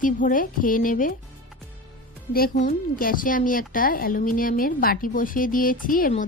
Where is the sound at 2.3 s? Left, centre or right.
Left.